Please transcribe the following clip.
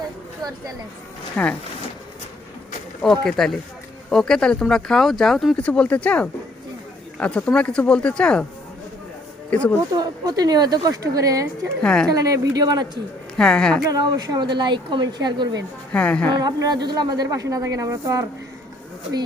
হ্যাঁ, ওকে তাহলে তোমরা খাও, যাও। তুমি কিছু বলতে চাও? আচ্ছা, তোমরা কিছু বলতে চাও? কিছু প্রতিনিয়ত কষ্ট করে চ্যানেলে ভিডিও বানাচ্ছি। হ্যাঁ হ্যাঁ আপনারা অবশ্যই আমাদের like, comment, share করবেন। হ্যাঁ হ্যাঁ কারণ আপনারা যদি আমাদের পাশে না থাকেন, আমরা তো আর ওই।